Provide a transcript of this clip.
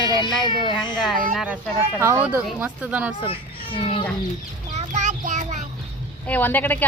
ಇನ್ನ ಇದು ಹೆಂಗ ಇನ್ನ ರಸ ರಸ ರಸ. ಹೌದು, ಮಸ್ತ್ ಅದ ನೋಡಿ ಸರ್. ಈಗ. ಏ, ಒಂದೇ ಕಡೆ.